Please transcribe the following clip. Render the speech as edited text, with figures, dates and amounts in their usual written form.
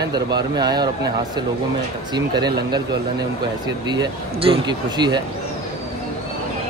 दरबार में आए और अपने हाथ से लोगों में तकसीम करें लंगर, जो अल्लाह ने उनको हैसियत दी है, जो उनकी खुशी है।